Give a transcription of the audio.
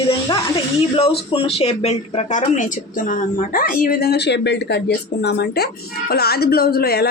విధంగా అంటే ఈ బ్లౌజ్కున్న షేప్ బెల్ట్ ప్రకారం నేను చెప్తున్నాను అనమాట. ఈ విధంగా shape belt cut చేసుకున్నామంటే వాళ్ళు ఆది బ్లౌజ్లో ఎలా